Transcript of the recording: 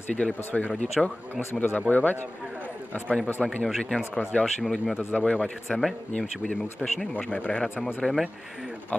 Zdedili po svojich rodičoch a musíme to zabojovať. A s pani poslankyňou Žitňanskou a s ďalšími ľuďmi o to zabojovať chceme. Neviem, či budeme úspešní, môžeme aj prehrať samozrejme, ale